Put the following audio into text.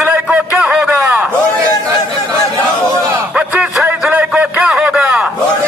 जुलाई को क्या होगा? 25-6 जुलाई को क्या होगा?